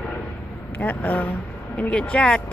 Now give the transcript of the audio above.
Uh-oh. Gonna get jacked.